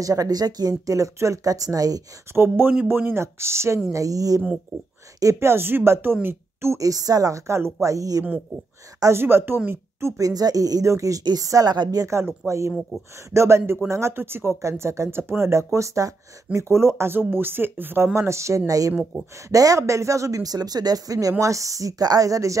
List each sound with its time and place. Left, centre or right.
0.0 s speech: right
2.3 s speech: right
3.9 s speech: right
5.2 s a woman's voice: right
6.8 s speech: right
9.0 s speech: right
10.1 s speech: right
11.7 s a woman's voice: right
12.1 s speech: right
18.7 s speech: right